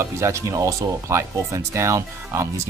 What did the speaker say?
He's actually going to also apply offense down. He's